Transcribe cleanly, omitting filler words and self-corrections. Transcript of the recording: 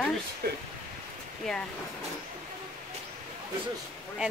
Yeah. This is And